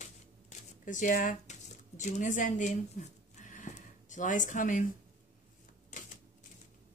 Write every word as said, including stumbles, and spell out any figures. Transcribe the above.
'Cause, yeah, June is ending. July's coming.